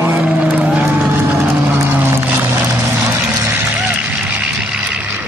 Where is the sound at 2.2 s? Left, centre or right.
Right.